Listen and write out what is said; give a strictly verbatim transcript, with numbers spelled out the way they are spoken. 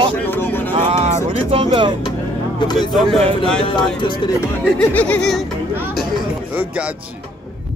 Kò ní tán bẹ́ẹ̀ o, kò ní tán bẹ́ẹ̀ láéláé. Ó ga jù.